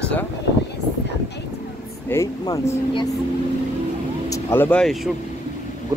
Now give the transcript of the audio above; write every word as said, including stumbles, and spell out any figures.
Yes, sir. Eight months. Eight months. Yes. Alabai should.